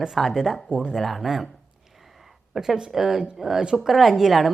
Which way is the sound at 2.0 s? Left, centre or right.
Centre.